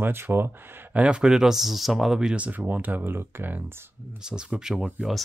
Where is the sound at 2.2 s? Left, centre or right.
Centre; by 3.8 s right.